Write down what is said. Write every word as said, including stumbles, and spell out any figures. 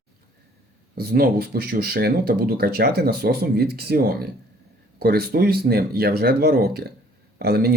Знову спущу шину та буду качати насосом від Xiaomi. Користуюсь ним я вже два роки, але мені